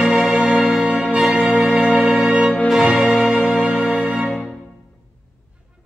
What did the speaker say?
(no speech)